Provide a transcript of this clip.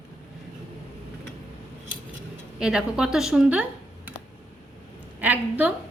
এই দেখো কত সুন্দর একদম।